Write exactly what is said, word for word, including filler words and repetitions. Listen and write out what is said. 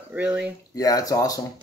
Really? Yeah, it's awesome.